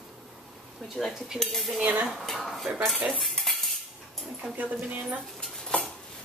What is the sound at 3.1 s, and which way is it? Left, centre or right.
Cutlery, centre.